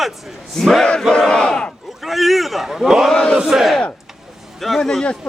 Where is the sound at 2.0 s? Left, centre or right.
Centre.